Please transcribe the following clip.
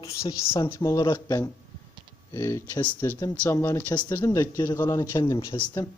38 santim olarak ben kestirdim. Camlarını kestirdim de geri kalanı kendim kestim.